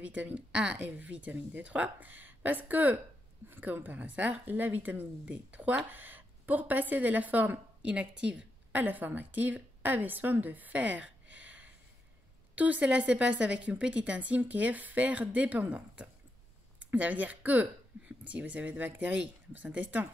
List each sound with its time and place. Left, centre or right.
0.0 s a woman's voice: right